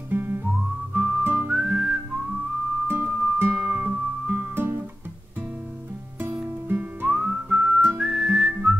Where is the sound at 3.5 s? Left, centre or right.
Right.